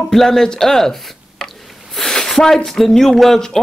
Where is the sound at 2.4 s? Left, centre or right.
Centre.